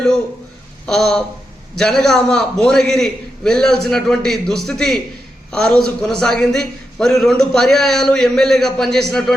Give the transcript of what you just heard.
జనగామ, భువనగిరి వెళ్లాల్సినటువంటి దుస్థితి ఆ రోజు కొనసాగింది. మరియు 2 పర్యాయాలు ఎమ్మెల్యేగా పనిచేసినటువంటి.